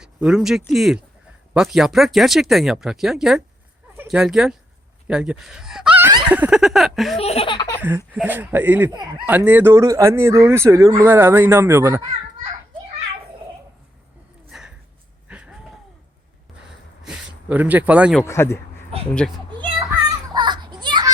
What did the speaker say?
Örümcek değil. Bak yaprak, gerçekten yaprak ya. Gel. Gel gel. Gel gel. Ha, Elif, anneye doğruyu söylüyorum. Buna rağmen inanmıyor bana. Örümcek falan yok. Hadi. Örümcek.